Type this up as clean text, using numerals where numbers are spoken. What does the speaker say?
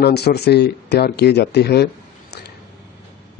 अंसर से तैयार किए जाते हैं।